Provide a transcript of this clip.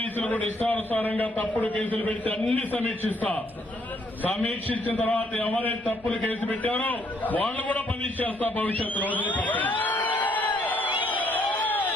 పోలీసులు కూడా ఇష్టానుసారంగా తప్పుడు కేసులు పెడితే అన్ని సమీక్షిస్తా. సమీక్షించిన తర్వాత ఎవరైతే తప్పులు కేసు పెట్టారో వాళ్ళు కూడా పనిష్ చేస్తా. భవిష్యత్తులో వదిలిపెట్టను.